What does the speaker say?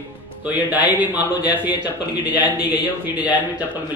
तो ये डाई भी मान लो जैसी ये चप्पल की डिजाइन दी गई है उसी डिजाइन में चप्पल मिल।